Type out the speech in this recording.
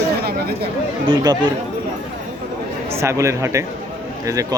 দুর্গাপুর ছাগলের হাটে। এই যে।